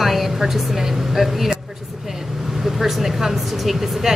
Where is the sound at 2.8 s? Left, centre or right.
Centre.